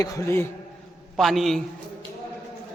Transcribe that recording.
खोली पाणी.